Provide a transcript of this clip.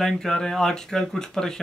कर रहे हैं। आजकल कुछ परेशान।